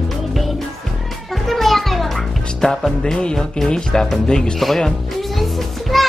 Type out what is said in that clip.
Baby. Pakita mo yan kay Mama. Stop and day, okay. Stop and day. Gusto ko yan. Subscribe.